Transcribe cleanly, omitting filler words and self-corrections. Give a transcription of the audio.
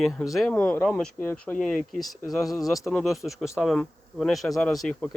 В зиму рамочки, якщо є якісь, заставну досточку ставимо, вони ще зараз їх поки.